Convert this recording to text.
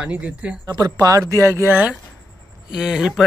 पानी देते हैं। यहाँ पर पार दिया गया है, ये यहीं पर।